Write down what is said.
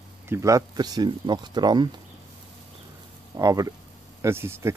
Die Blätter sind noch dran, aber es ist